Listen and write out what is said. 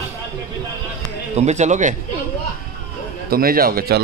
तुम भी चलोगे? तुम नहीं जाओगे? चलो।